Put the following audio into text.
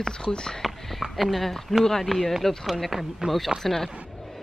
Doet het goed. En Noora die loopt gewoon lekker Moos achterna.